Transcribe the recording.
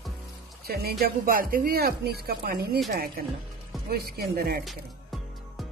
चने जब उबालते हुए आपने इसका पानी नहीं ज़ाया करना, वो इसके अंदर ऐड करें।